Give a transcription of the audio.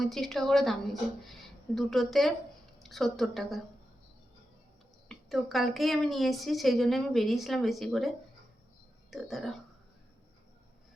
35 টাকা করে দাম নিয়েছে, দুটোতে 70 টাকা। তো কালকেই আমি নিয়ে এসেছি, সেই জন্য আমি বেরিয়েছিলাম বেশি করে। তো তারা।